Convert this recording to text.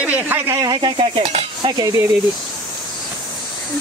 エビ、早く早く早く早く早く早く、エビエビエビ。